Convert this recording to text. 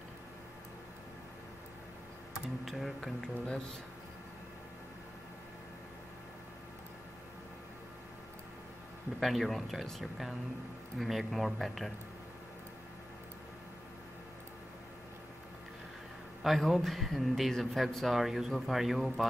Enter, Control S. Depend your own choice, you can make more better. I hope these effects are useful for you.